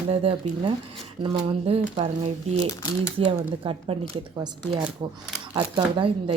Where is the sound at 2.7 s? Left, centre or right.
Centre.